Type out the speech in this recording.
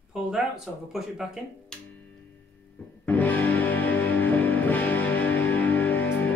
Pulled out, so if I push it back in.